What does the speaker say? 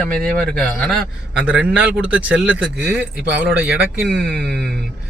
அமைதியாவா இருக்கா. ஆனா அந்த 2 நாள் கொடுத்த செல்லத்துக்கு இப்போ அவளோட எடக்கின்.